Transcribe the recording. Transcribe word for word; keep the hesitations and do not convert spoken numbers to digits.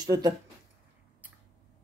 Что это.